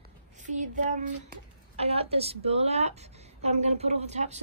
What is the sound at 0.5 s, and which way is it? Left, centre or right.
A woman's voice, right.